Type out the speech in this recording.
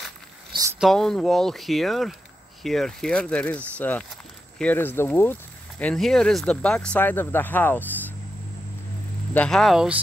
Stone wall here, here, here. There is, here is the wood, and here is the back side of the house. The house.